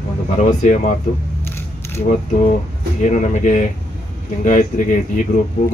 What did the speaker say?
ಒಂದು ಭರವಸೆಯ ಮಾತು. ಇವತ್ತು ಏನು ನಮಗೆ ಲಿಂಗಾಯತರಿಗೆ ಡಿ ಗ್ರೂಪು.